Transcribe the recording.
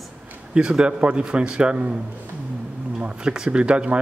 Isso pode influenciar numa flexibilidade maior?